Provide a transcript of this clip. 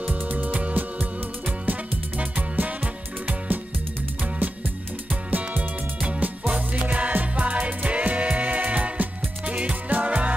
Fussing and fighting, it's not right.